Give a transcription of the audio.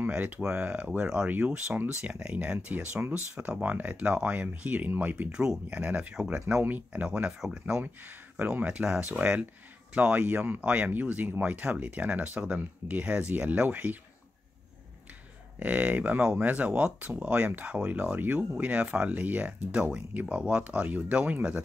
قالت where are you سندس، يعني أين أنت يا سندس؟ فطبعا قالت لها I am here in my bedroom، يعني أنا في حجرة نومي، أنا هنا في حجرة نومي. فالأم قالت لها سؤال، قالت لها I am using my tablet، يعني أنا أستخدم جهازي اللوحي. يبقى ما وماذا what، و I am تحول إلى are you، وهنا يفعل اللي هي doing، يبقى what are you doing، ماذا.